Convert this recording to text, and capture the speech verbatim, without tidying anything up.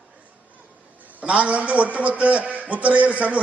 நாங்க வந்து ஒட்டுமொத்த முத்தரையர் சமூக.